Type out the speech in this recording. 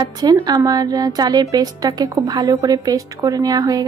পাচ্ছেন আমার চালের পেস্টটাকে খুব ভালো করে পেস্ট করে নেওয়া হয়ে।